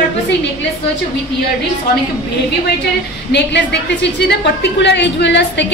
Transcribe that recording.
পারপাসেই necklace রয়েছে with earrings. অনেকে heavy ওয়েটের নেকলেস দেখতে চেয়েছিলে পার্টিকুলার এই জুয়েলার্স থেকে।